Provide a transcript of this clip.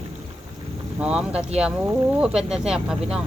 หอมกระเทียมโอ้เป็นตาแซ่บค่ะพี่น้อง